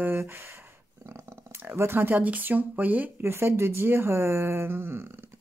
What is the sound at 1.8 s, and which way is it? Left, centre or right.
Speech, right.